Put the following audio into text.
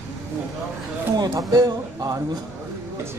형 오늘 다 빼요? 아, 아니구나.